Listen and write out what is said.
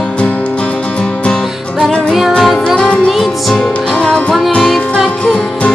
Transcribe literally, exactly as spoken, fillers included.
But I realize that I need you, and I wonder if I could.